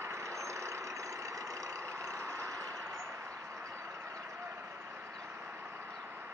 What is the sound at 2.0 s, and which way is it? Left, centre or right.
Vehicle, right.